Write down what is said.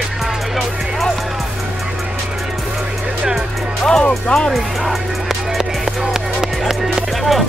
Oh, got him.